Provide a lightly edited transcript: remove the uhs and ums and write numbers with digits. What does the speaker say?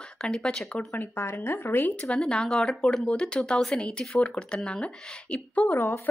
கண்டிப்பாக check out பண்ணி பாருங்கள். ரேட் வந்து நாங்கள் ஆர்டர் போடும்போது 2084 கொடுத்துருந்தாங்க. இப்போது ஒரு ஆஃபர்.